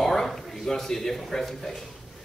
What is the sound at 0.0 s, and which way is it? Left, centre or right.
Speech, centre.